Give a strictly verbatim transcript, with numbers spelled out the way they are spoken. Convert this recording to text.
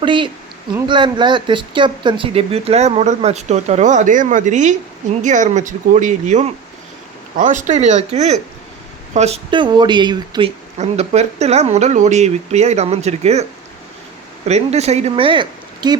எப்படி இங்கிலாந்தில் test captaincy டெபியூட்டில் முதல் மேட்ச் தோத்தாரோ, அதே மாதிரி இங்கே ஆரம்பிச்சிருக்கு ஓடிஐலையும். ஆஸ்திரேலியாவுக்கு first ODI victory. அந்த பெர்த்தில் முதல் ஓடிஐ விக்ட்ரியாக இது அமைஞ்சிருக்கு. ரெண்டு சைடுமே கீ.